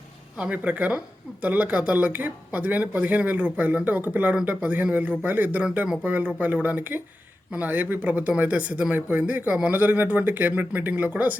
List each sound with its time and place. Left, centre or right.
0.3 s speech: centre